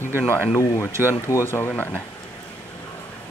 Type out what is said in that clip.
Những cái loại nu mà chưa ăn thua so với loại này.